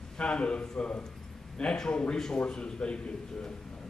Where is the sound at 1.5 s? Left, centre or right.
Centre.